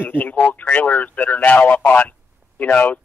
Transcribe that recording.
in old trailers that are now up on, you know,